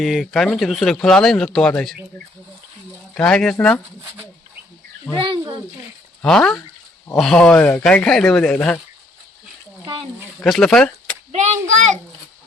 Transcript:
काय म्हणजे दुसरं एक फळ आलंय ना रक्त वाजायचं, काय घ्यायचं ना? हा, होय, काय काय रे मध्ये ना? काय नाही. कसलं फळ? ब्रँगल.